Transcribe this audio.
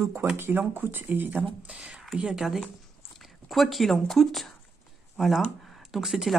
Quoi qu'il en coûte, évidemment. Vous voyez, regardez. Quoi qu'il en coûte. Voilà. Donc, c'était la